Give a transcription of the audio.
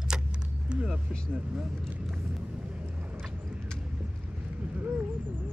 Give me that fishnet, man.